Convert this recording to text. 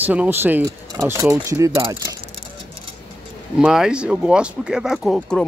Eu não sei a sua utilidade. Mas eu gosto porque é da cor.